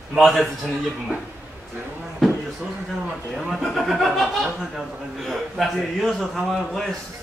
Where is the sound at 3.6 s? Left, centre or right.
Centre.